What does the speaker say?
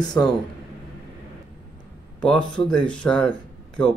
São: posso deixar que eu